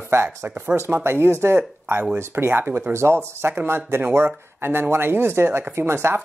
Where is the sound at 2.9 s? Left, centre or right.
Right.